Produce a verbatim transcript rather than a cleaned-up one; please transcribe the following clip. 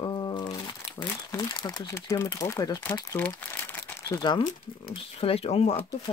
Äh, weiß nicht, ich packe das jetzt hier mit drauf, weil das passt so zusammen. Ist vielleicht irgendwo abgefallen.